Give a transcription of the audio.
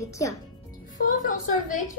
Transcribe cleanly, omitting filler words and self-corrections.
Aqui, ó. Que fofo, é um sorvete.